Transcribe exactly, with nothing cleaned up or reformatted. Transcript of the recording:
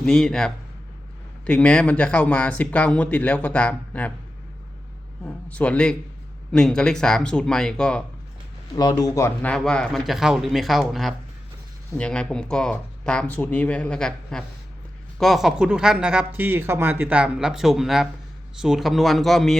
นี้นะครับ ถึงแม้มันจะเข้ามา สิบเก้า งวดติดแล้วก็ตามนะครับ ส่วนเลข หนึ่ง กับเลข สาม สูตรใหม่ก็ รอดูก่อนนะครับว่ามันจะเข้าหรือไม่เข้านะครับ ยังไงผมก็ตามสูตรนี้ไว้แล้วกันนะครับ ก็ขอบคุณทุกท่านนะครับที่เข้ามาติดตามรับชมนะครับ สูตรคำนวณก็มี